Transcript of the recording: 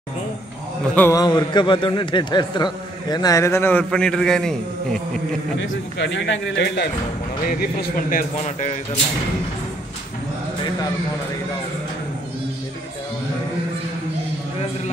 ஒர்க்கை பார்த்தோன்னே டேட்டா எடுத்துரும். ஏன்னா அதில் தானே ஒர்க் பண்ணிட்டு இருக்கா நீ. ஃபேஸ்புக் அடிக்கடி டேட்டா இருக்கும், நிறைய ரீஃப்ரெஷ் பண்ணிட்டே இருப்பான். நான் இதெல்லாம் டேட்டா இருக்கும், நிறைய இதாகும். எதுக்கு தேவை?